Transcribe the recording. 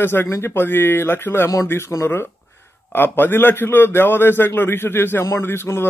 శాఖ నుంచి 10 లక్షలు అమౌంట్ తీసుకున్నారు. ఆ 10 లక్షలు దేవాదాయ శాఖలో రిజిస్టర్ చేసి అమౌంట్ తీసుకున్న.